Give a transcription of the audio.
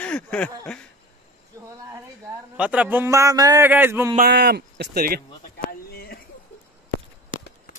खतरा बुम्बाम है गाइस, बुम्बाम यस्तो के।